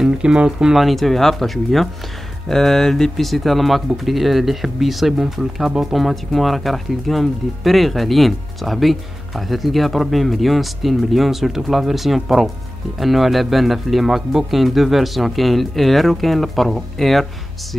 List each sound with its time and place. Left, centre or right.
0.0 s speech: right
0.7 s speech: centre